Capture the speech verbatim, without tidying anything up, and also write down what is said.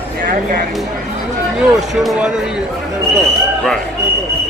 Yeah, I got it. You, you show the water, you let it go. Right. Let it go.